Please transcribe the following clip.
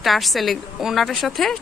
Tassel, ওনাটার সাথে।